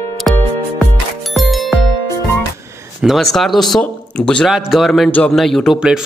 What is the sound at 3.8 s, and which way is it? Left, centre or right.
Speech, left.